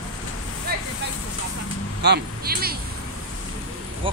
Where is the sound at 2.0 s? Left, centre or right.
Right.